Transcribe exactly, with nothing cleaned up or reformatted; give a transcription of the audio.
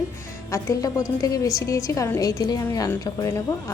আর তেলটা প্রথম থেকে বেশি দিয়েছি, কারণ এই তেলেই আমি রান্নাটা করে নেব।